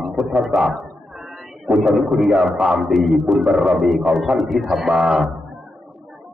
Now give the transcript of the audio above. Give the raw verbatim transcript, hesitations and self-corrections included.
พุทธศักดิ์ กุศลคุณงามความดีบุญบารมีของท่านที่ทำมา